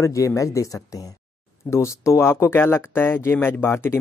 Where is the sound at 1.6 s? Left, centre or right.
Left.